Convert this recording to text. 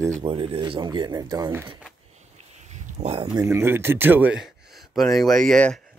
It is what it is. I'm getting it done. Wow, I'm in the mood to do it. But anyway, yeah.